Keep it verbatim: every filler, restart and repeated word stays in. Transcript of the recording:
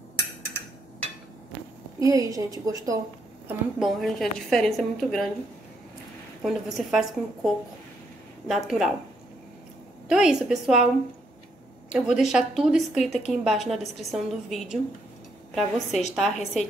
E aí, gente, gostou? Tá muito bom, gente, a diferença é muito grande quando você faz com coco natural. Então é isso, pessoal. Eu vou deixar tudo escrito aqui embaixo na descrição do vídeo pra vocês, tá? A receita.